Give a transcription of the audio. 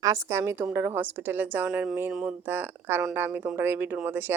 আজকে আমি তোমরারে হসপিটালে যাওয়ানোর মেইন মুদ্দা কারণটা আমি তোমরারে এই ভিডিওর মধ্যে শেয়ার।